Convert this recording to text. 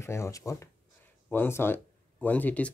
Wi-Fi hotspot. Once it is